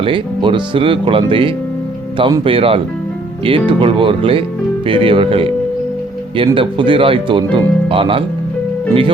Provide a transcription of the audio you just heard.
ஒரு சிறு குழந்தையை தம் பெயரால் ஏற்றுக்கொள்பவர்களே பெரியவர்கள் என்ற புதிராய் தோன்றும். ஆனால் மிக